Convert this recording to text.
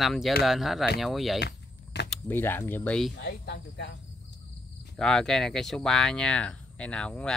Năm trở lên hết rồi nha quý vị. Bi làm vậy bi. Để tăng chiều cao. Rồi cây này cây số 3 nha. Cây nào cũng ra.